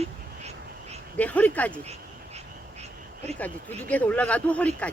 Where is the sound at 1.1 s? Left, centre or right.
Centre.